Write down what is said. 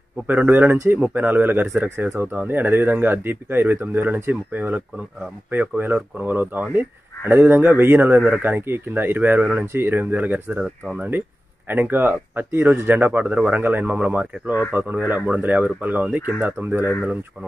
32,000 నుంచి 34,000 గరిష్ట ధరకు సేల్స్ అవుతా ఉంది. అండ్ అదేవిధంగా దీపిక 29,000 నుంచి 31,000 వరకు కొనుగోలు అవుతా ఉంది. అండ్ అదేవిధంగా 1048 రకానికి కింద 26,000 నుంచి 28,000 గరిష్ట ధర దక్కుతా ఉందండి. అండ్ ఇంకా పత్తి ఈరోజు జెండా పాట ధర వరంగల్ ఎన్మాముల మార్కెట్లో 11,350 రూపాయలుగా ఉంది. కింద 9,500 నుంచి కొనుగోలు.